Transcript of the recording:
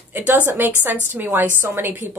It doesn't make sense to me why so many people